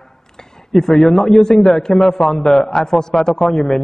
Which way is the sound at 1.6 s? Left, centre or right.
Centre.